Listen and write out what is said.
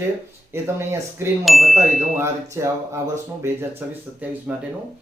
એ તમને અહીંયા સ્ક્રીનમાં બતાવી દઉં. આ રીત છે આ વર્ષનું 2026-27 માટેનું.